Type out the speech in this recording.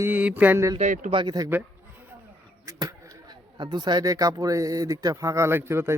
এই প্যান্ডেলটা একটু বাকি থাকবে, আর দু সাইডে কাপড় এই দিকটা ফাঁকা লাগছিল, তাই।